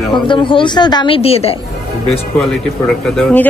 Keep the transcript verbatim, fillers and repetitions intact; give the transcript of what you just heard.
একদম হোলসেল দামে দিয়ে দেয়। বেস্ট কোয়ালিটি প্রোডাক্টটা দেওয়া।